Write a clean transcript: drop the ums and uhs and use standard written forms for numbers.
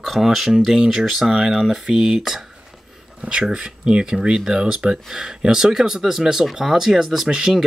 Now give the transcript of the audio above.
Caution, danger sign on the feet. Not sure if you can read those, but, you know, so he comes with this missile pods. He has this machine